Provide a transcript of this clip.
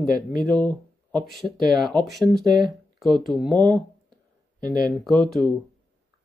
That middle option, there are options there. Go to more and then go to